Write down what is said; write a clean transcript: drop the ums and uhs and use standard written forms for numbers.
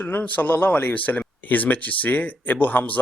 Resulü'nün sallallahu aleyhi ve sellem hizmetçisi Ebu Hamza.